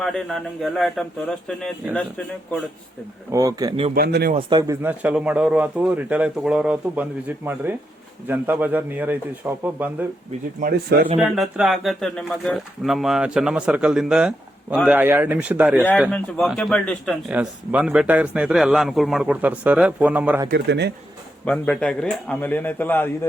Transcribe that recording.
ಮಾಡಿ. ನಾನು ನಿಮ್ಗೆ ಎಲ್ಲ ಐಟಮ್ ತೋರಿಸ್ತೀನಿ, ತಿಳಿಸ್ತೀನಿ, ಕೊಡಿಸ್ತೀನಿ. ಓಕೆ, ನೀವು ಬಂದು, ನೀವು ಹೊಸದಾಗಿ ಬಿಸ್ನೆಸ್ ಚಾಲೂ ಮಾಡೋರು ಆತು, ರಿಟೇಲ್ ಆಗಿ ತಗೊಳ್ಳೋರು ಆತು, ಬಂದು ವಿಸಿಟ್ ಮಾಡ್ರಿ. ಜನತಾ ಬಜಾರ್ ನಿಯರ್ ಐತಿ ಶಾಪ್, ಬಂದು ವಿಸಿಟ್ ಮಾಡಿ ಸರ್. ಸ್ಟ್ಯಾಂಡ್ ಹತ್ರ ಆಗತ್ತೆ ನಿಮಗೆ. ನಮ್ಮ ಚೆನ್ನಮ್ಮ ಸರ್ಕಲ್ ದಿಂದ ಒಂದ್ 2 ನಿಮಿಷ ದಾರಿ ಅಷ್ಟೇ. 2 minutes walkable distance. S, ಬಂದ್ ಭೇಟಿ ಆಗ್ರಿ ಸ್ನೇಹಿತರೆ, ಎಲ್ಲ ಅನುಕೂಲ ಮಾಡ್ಕೊಡ್ತಾರೆ sir. Phone number ಹಾಕಿರ್ತೀನಿ, ಬಂದ್ ಭೇಟಿ ಆಗ್ರಿ. ಆಮೇಲೆ ಏನೈತಲ್ಲ ಇದು.